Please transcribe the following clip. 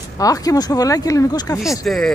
Αχ, και μοσχοβολάκι ελληνικός καφές. Είστε.